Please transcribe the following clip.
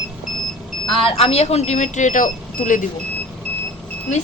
আর আমি এখন ডিমের ট্রেটা তুলে দিব।